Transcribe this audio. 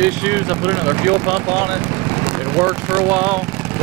Issues. I put another fuel pump on it. It worked for a while.